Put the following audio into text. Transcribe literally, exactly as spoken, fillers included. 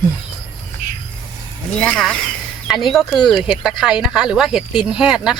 นี่นะคะ อันนี้ก็คือเห็ดตะไคร้นะคะ หรือว่าเห็ดตีนแฮดนะคะ